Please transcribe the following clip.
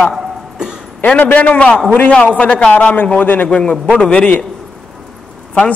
އޭނަ ބޭނުންވާ ހުރިހާ އުފަލަކާ އަރާމެއް ހޯދޭނެ ގޮތް އޮތް ބޮޑު ވެރިއެއް.